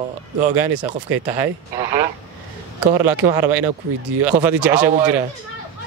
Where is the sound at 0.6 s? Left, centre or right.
Right.